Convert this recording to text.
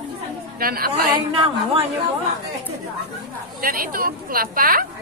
Dan apa ini? Dan itu kelapa.